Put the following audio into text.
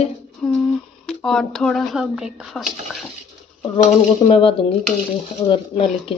और थोड़ा सा ब्रेकफास्ट। रोहन को तो मैं बात दूंगी क्योंकि अगर ना लेके।